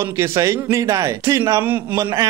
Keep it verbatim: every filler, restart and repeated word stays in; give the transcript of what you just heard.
នគៀសេងនេះដែរ។ T N M មិនអា